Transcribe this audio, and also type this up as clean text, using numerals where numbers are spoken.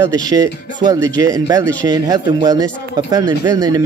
The shit, swell legit, embellishing, health and wellness, a felon villain.